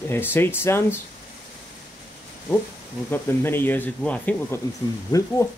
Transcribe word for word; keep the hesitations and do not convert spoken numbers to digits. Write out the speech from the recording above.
Uh, seed stands up. We got them many years ago. I think we got them from Wilko.